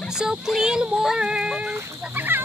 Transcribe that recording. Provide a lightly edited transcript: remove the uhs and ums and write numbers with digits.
So clean water.